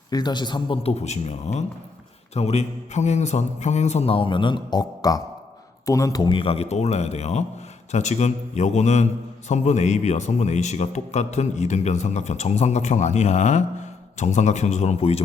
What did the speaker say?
1-3번 또 보시면, 자, 우리 평행선 나오면은 억각 또는 동위각이 떠올라야 돼요. 자, 지금 요거는 선분 AB와 선분 AC가 똑같은 이등변 삼각형, 정삼각형 아니야. 정삼각형처럼 보이지만.